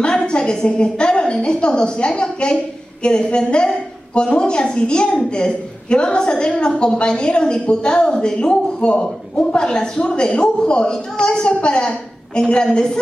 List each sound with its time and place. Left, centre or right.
0.3 s a woman's voice: centre